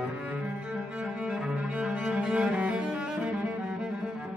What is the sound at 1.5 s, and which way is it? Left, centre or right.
Cello, right.